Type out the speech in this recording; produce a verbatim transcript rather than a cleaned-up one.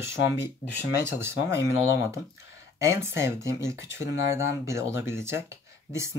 Şu an bir düşünmeye çalıştım ama emin olamadım. En sevdiğim ilk üç filmlerden biri olabilecek Disney.